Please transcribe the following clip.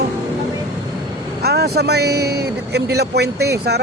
Ah, sa may M. De La Puente, sa